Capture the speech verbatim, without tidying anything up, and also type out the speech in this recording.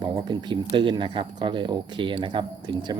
บอกว่าเป็นพิมพ์ตื้นนะครับ ก็เลยโอเคนะครับ ถึงจะ